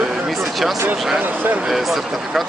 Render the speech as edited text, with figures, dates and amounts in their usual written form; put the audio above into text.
Місяць часу вже сертифікат.